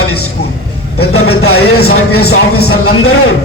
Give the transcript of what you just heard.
School. పెద్ద పెద్ద IAS, IPS ఆఫీసర్లందరూ.